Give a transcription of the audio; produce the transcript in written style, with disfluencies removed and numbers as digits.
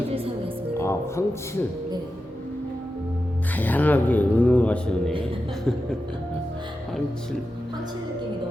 사용했습니다. 아, 황칠. 네. 다양하게 응용하시네. 황칠. 황칠 느낌이 너무.